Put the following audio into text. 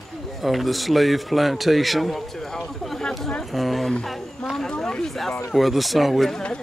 Of the slave plantation, where the son would